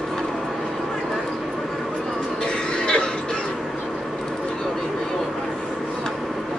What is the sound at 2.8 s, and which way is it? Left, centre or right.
Music, centre.